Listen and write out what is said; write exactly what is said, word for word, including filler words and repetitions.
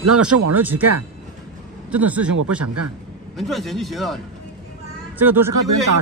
那个上网络去干，这种事情我不想干。能赚钱就行了。这个都是靠别人打。